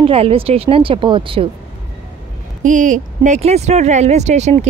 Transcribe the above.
Railway station అని చెప్పవచ్చు. ఈ necklace road railway స్టేషన్కి.